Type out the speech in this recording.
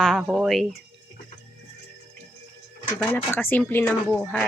Kahoy. Diba? Napakasimple ng buhay.